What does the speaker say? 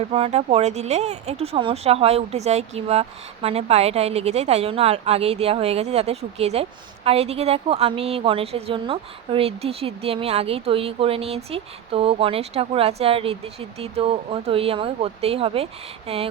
আলপনাটা পরে দিলে একটু সমস্যা হয়, উঠে যায় কিংবা মানে পায়ে টায়ে লেগে যায়, তাই জন্য আগেই দেওয়া হয়ে গেছে যাতে শুকিয়ে যায়। আর এদিকে দেখো আমি গণেশের জন্য ঋদ্ধি সিদ্ধি আমি আগেই তৈরি করে নিয়েছি। তো গণেশ ঠাকুর আছে আর ঋদ্ধি সিদ্ধি তো তৈরি আমাকে করতেই হবে।